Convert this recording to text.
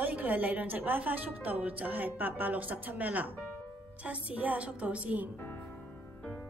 所以佢嘅理論值 WiFi 速度就係867 M 啦。測試一下速度先。